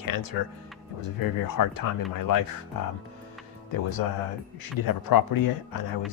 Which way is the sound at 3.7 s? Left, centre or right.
Left.